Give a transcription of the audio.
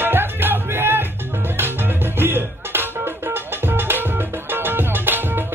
Let's go, big! Yeah.